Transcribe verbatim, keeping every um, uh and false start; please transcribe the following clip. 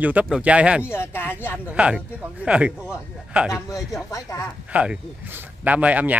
YouTube đồ chơi ha. Với ca với anh rồi chứ còn như thua. Đam mê chứ không phải ca. Đam mê âm nhạc.